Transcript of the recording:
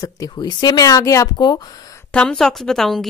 सकते हो। इससे मैं आगे आपको थंब सॉक्स बताऊंगी।